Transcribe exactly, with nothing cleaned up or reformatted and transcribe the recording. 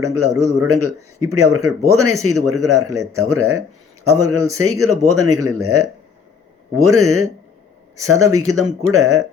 வருடங்கள், அறுபது வருடங்கள் இப்படி அவர்கள் போதனை செய்து வருகிறார்களே தவிர, அவர்கள் செய்கிற போதனைகளில் ஒரு சதவிகிதம் கூட.